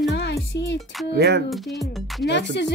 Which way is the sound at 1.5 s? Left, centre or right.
Centre.